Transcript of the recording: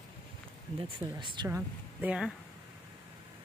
And that's the restaurant there.